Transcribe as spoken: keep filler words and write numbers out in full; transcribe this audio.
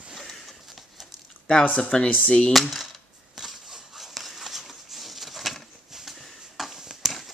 That was a funny scene.